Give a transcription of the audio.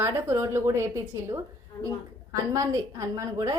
వాడకు రోడ్లు కూడా వేయించిల్లు. హనుమాన్ కూడా.